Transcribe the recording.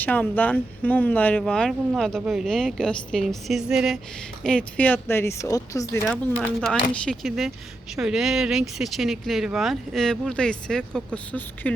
Şamdan mumları var. Bunlar da böyle göstereyim sizlere. Evet, fiyatları ise 30 lira. Bunların da aynı şekilde şöyle renk seçenekleri var. Burada ise kokusuz kül.